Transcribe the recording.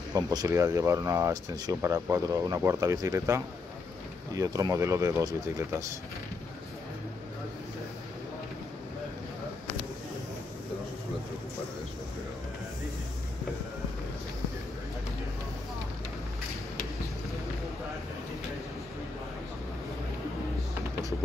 Con posibilidad de llevar una extensión para una cuarta bicicleta y otro modelo de dos bicicletas. No se suele preocupar de eso, pero... Por supuesto.